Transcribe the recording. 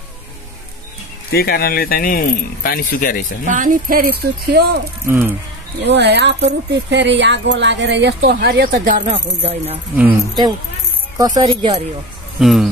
त्यही कारणले चाहिँ नि पानी सुक्या रहेछ। पानी फेरि सुक्यो। यो आपरूपी फेरि आगो लागेर यस्तो हरियो त झर्न हुँदैन। त्यो कसरी झर्यो?